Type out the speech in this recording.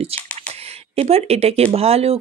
এবার এটাকে ভালো।